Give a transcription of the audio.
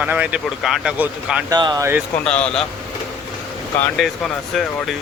మనమైతే ఇప్పుడు కాంటా వేసుకొని రావాలా. కాంటా వేసుకొని వస్తే వాడు.